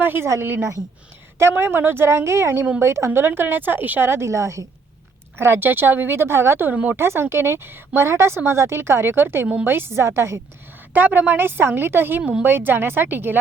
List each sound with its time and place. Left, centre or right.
0.0 s a woman's voice: right
1.4 s speech: right
3.1 s speech: right
4.1 s a woman's voice: right
5.4 s speech: right
6.7 s speech: right
6.9 s speech: right
10.9 s speech: right